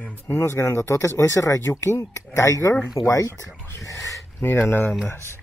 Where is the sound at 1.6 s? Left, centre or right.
Left.